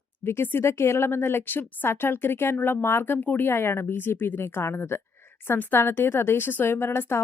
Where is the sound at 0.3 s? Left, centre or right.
Left.